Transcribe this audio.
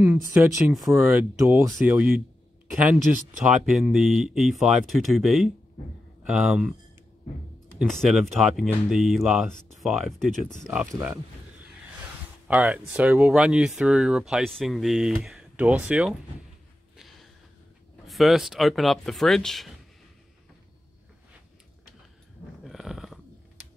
Searching for a door seal, you can just type in the E522B instead of typing in the last 5 digits after that. Alright, so we'll run you through replacing the door seal. First, open up the fridge.